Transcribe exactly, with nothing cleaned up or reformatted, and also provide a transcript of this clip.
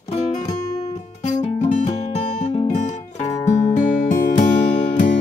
(no speech)